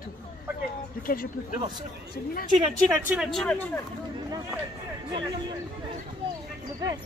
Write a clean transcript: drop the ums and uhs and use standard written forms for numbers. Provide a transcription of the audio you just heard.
Lequel je peux prendre? Celui-là. Cine, cine, cine, cine, cine. Le vert.